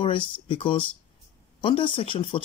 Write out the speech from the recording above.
Forest because under Section